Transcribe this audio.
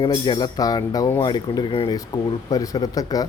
ഇങ്ങനെ ജലതാണ്ഡവം ആടിക്കൊണ്ടിരിക്കുകയാണ് ഈ സ്കൂൾ പരിസരത്തൊക്കെ.